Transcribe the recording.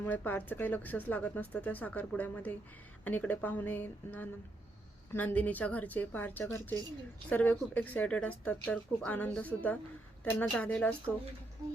त्यामुळे पार्थचं काही लक्षच लागत नसतं त्या साखरपुड्यामध्ये. आणि इकडे पाहुणे, नंदिनीच्या घरचे, पार्थच्या घरचे सर्व खूप एक्सायटेड असतात, तर खूप आनंदसुद्धा त्यांना झालेला असतो.